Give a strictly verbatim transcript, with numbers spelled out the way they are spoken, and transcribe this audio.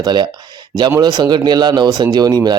आल्या, ज्यामुळे संघटनेला नवसंजीवनी मिळाली.